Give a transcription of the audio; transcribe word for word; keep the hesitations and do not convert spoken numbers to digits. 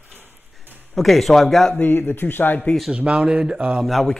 Okay, so I've got the, the two side pieces mounted. Um, now we